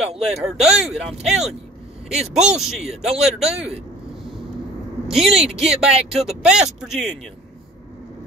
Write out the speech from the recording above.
Don't let her do it. I'm telling you. It's bullshit. Don't let her do it. You need to get back to the best Virginia.